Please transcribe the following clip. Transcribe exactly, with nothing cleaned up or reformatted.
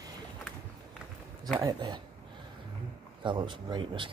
Is that it there? Mm-hmm. That looks right risky.